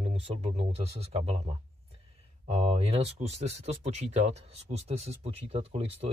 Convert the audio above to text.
Nemusel blbnout zase s kabelama. A jinak zkuste si to spočítat, zkuste si spočítat, kolik stojí.